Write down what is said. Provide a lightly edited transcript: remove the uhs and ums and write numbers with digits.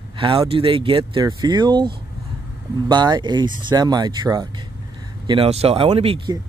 How do they get their fuel? By a semi-truck. You know, so I want to be